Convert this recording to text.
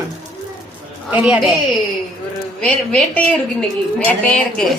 தெரியாதே. ஒரு வேட்டையே இருக்கு இன்னைக்கு. வேட்டையே இருக்கு.